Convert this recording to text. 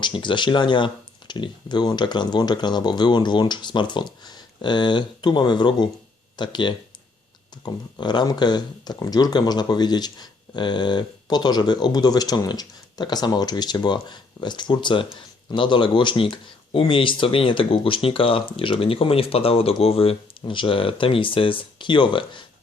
Łącznik zasilania, czyli wyłącz ekran, włącz ekran albo wyłącz, włącz smartfon. Tu mamy w rogu taką ramkę, taką dziurkę można powiedzieć, po to, żeby obudowę ściągnąć. Taka sama oczywiście była w S4. Na dole głośnik. Umiejscowienie tego głośnika, żeby nikomu nie wpadało do głowy, że te miejsce jest kijowe.